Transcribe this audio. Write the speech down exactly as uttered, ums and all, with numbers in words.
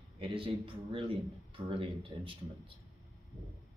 It is a brilliant, brilliant instrument.